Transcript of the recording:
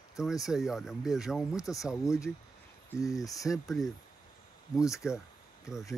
Então é isso aí, olha, um beijão, muita saúde e sempre música pra gente.